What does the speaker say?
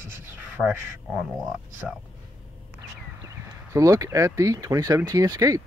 This is fresh on the lot. So look at the 2017 Escape.